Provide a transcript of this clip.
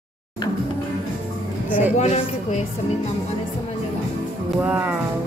Però è buona anche questa, a me sta meglio là. Wow.